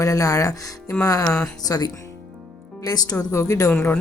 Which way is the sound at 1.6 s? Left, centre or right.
Left.